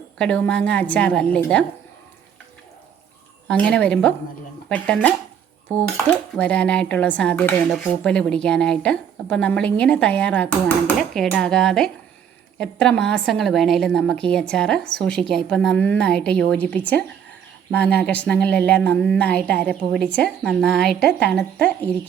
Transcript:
കടുമാങ്ങ അച്ചാറല്ല ഇത്. അങ്ങനെ വരുമ്പം പെട്ടെന്ന് പൂത്ത് വരാനായിട്ടുള്ള സാധ്യതയുണ്ട്, പൂപ്പൽ പിടിക്കാനായിട്ട്. അപ്പോൾ നമ്മളിങ്ങനെ തയ്യാറാക്കുകയാണെങ്കിൽ കേടാകാതെ എത്ര മാസങ്ങൾ വേണേലും നമുക്ക് ഈ അച്ചാർ സൂക്ഷിക്കാം. ഇപ്പം നന്നായിട്ട് യോജിപ്പിച്ച് മാങ്ങാ കഷ്ണങ്ങളിലെല്ലാം നന്നായിട്ട് അരപ്പ് പിടിച്ച് നന്നായിട്ട് തണുത്ത് ഇരിക്കും.